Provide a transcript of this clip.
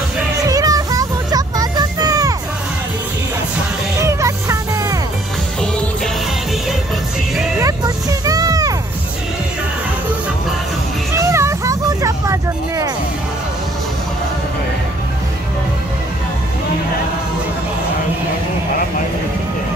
지랄하고 자빠졌네. 기가 차네. 예뻐치네. 지랄하고 자빠졌네. 바람 많이 불고.